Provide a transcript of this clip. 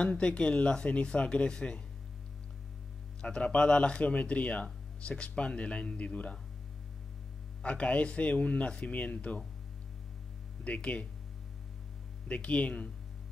Que en la ceniza crece. Atrapada la geometría, se expande la hendidura. Acaece un nacimiento. ¿De qué? ¿De quién?